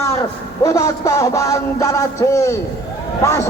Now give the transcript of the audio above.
উদাত্ত আহ্বান জানাচ্ছি।